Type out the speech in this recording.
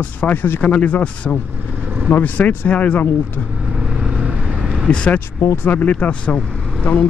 Faixas de canalização. R$ 900 a multa. E 7 pontos na habilitação. Então não